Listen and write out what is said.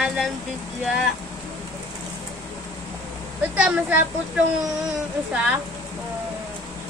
Alam bigla. Ito, masarap po itong isa.